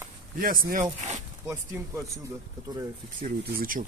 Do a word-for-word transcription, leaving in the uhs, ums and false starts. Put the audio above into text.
Я снял пластинку отсюда, которая фиксирует язычок.